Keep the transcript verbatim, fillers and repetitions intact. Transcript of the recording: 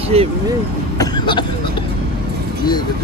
Shit, me. Yeah.